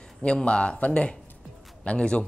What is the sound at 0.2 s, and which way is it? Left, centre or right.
A man's voice, left.